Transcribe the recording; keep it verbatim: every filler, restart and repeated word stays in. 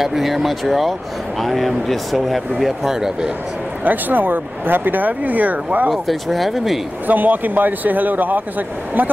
Happening here in Montreal. I am just so happy to be a part of it. Excellent. We're happy to have you here. Wow. Well, thanks for having me. So I'm walking by to say hello to Hawk. It's like, oh my God.